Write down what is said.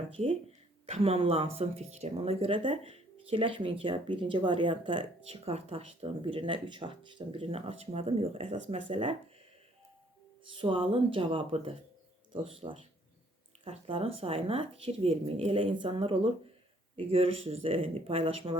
Ki, tamamlansın fikrim. Ona görə də fikirləşməyin ki, birinci variantda 2 kart açdım, birinə 3 açdım, birinə açmadım. Yox, əsas məsələ sualın cavabıdır, dostlar. Kartların sayına fikir verməyin. Elə insanlar olur, görürsünüz də, indi paylaşmalar.